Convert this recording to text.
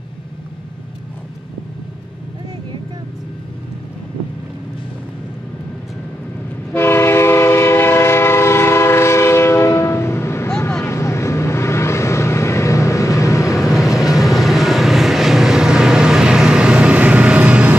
Okay, here it comes. Oh, butterfly.